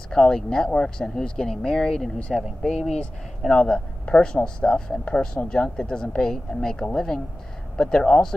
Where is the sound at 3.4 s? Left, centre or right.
Centre.